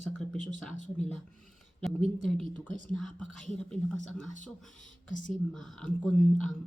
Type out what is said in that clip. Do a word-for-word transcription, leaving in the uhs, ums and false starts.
Sakripisyo sa aso nila. Like winter dito, guys, napakahirap ilabas ang aso kasi ma ang kun ang.